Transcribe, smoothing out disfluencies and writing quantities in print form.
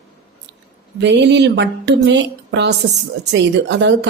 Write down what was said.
வெயிலில் மட்டுமே ப்ராசஸ் செய்து, அதாவது.